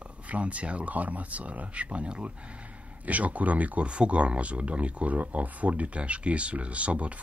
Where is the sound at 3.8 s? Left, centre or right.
Right.